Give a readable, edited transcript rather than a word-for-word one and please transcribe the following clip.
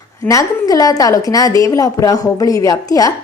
ನಾಗಮಂಗಲ ತಾಲೂಕಿನ ದೇವಲಾಪುರ ಹೋಬಳಿ ವ್ಯಾಪ್ತಿಯ